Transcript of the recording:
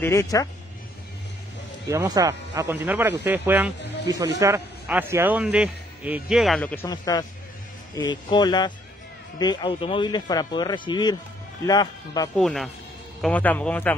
Derecha. Y vamos a continuar para que ustedes puedan visualizar hacia dónde llegan lo que son estas colas de automóviles para poder recibir la vacuna. ¿Cómo estamos? ¿Cómo estamos?